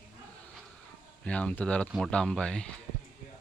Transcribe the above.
हे आमचा जरात मोठा आंबा आहे.